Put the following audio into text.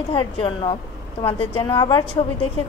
সুবিধার জন্য, তোমাদের যেন আবার ছবি দেখে।